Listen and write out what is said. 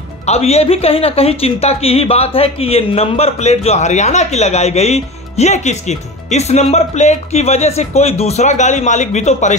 अब ये भी कहीं ना कहीं चिंता की ही बात है कि ये नंबर प्लेट जो हरियाणा की लगाई गई ये किसकी थी। इस नंबर प्लेट की वजह से कोई दूसरा गाड़ी मालिक भी तो परेशान।